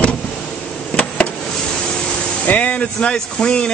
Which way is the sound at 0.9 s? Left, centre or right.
Centre.